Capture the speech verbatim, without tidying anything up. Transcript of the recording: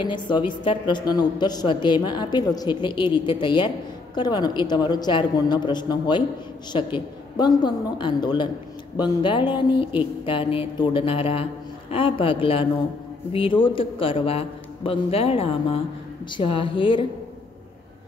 એને સવિસ્તાર પ્રશ્નનો ઉત્તર સ્વાધ્યાયમાં આપેલો છે, એટલે એ રીતે તૈયાર કરવાનો. એ તમારો ચાર ગુણનો પ્રશ્ન હોઈ શકે. બંગભંગનું આંદોલન. બંગાળાની એકતાને તોડનારા આ ભાગલાનો વિરોધ કરવા બંગાળામાં જાહેર.